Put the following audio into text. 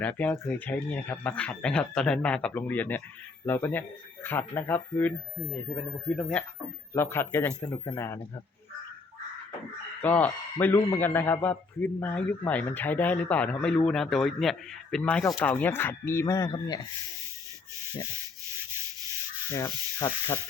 นะพี่ก็เคยใช้นี่นะครับ มาขัดนะครับ ตอนนั้นมากับโรงเรียนเนี่ย เราก็เนี่ยขัดนะครับ พื้นนี่ที่เป็นพื้นตรงเนี้ย เราขัดกันอย่างสนุกสนานนะครับ ก็ไม่รู้เหมือนกันนะครับ ว่าพื้นไม้ยุคใหม่มันใช้ได้หรือเปล่านะครับ ไม่รู้นะแต่ว่าเนี่ยเป็นไม้เก่าๆเนี่ยขัดดีมากครับเนี่ย เนี่ย ครับขัดขัด